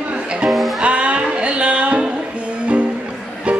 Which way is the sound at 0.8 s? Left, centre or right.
Right.